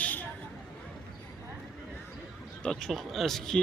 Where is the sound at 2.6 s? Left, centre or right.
Centre.